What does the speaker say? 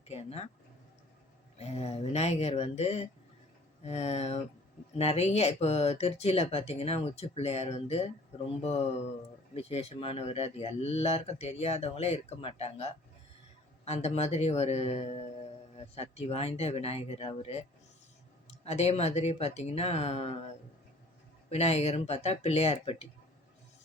ஏன்னா விநாயகர் வந்து நிறைய இப்போ திருச்சியில் பார்த்திங்கன்னா உச்சி பிள்ளையார் வந்து ரொம்ப விசேஷமானவர். அது எல்லாருக்கும் தெரியாதவங்களே இருக்க மாட்டாங்க. அந்த மாதிரி ஒரு சக்தி வாய்ந்த விநாயகர் அவர். அதே மாதிரி பார்த்திங்கன்னா விநாயகர்னு பார்த்தா பிள்ளையார்பட்டி.